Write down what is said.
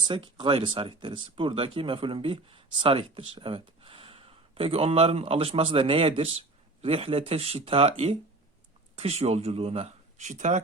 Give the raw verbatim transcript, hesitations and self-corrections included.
Gayri sarih deriz. Buradaki mef'ulün bih sarihtir. Evet. Peki onların alışması da neyedir? Rihlete şitai, kış yolculuğuna. Şita.